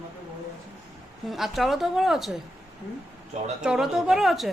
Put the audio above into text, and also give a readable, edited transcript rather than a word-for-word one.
আর চওড়াতেও বড় আছে, চওড়াতেও বড় আছে।